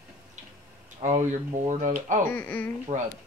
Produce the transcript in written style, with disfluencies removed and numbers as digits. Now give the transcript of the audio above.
Oh, you're bored of it? Oh, Mm-mm. Crud.